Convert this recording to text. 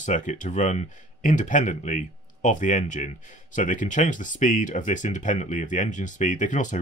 Circuit to run independently of the engine. So they can change the speed of this independently of the engine speed. They can also